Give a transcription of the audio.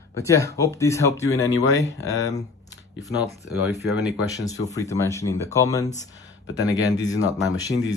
But yeah, hope this helped you in any way. If not, or if you have any questions, feel free to mention in the comments. But then again, this is not my machine, this